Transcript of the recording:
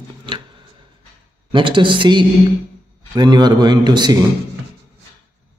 Next C, when you are going to see.